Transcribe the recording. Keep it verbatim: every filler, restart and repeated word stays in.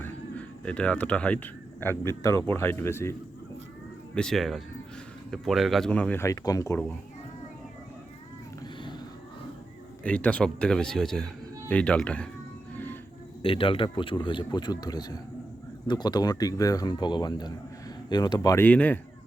এটা এতটা হাইট, এক বৃত্তার ওপর হাইট বেশি বেশি হয়ে গেছে। পরের গাছগুলো আমি হাইট কম করব। এইটা সব থেকে বেশি হয়েছে এই ডালটায়, এই ডালটা প্রচুর হয়েছে, প্রচুর ধরেছে, কিন্তু কতগুলো টিকবে এখন ভগবান জানে। এগুলো তো বাড়িয়ে নে।